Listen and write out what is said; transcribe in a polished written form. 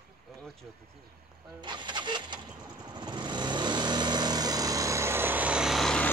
Oo, chio tu.